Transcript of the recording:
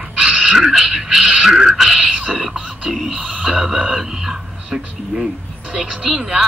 66. 67. 68. 69.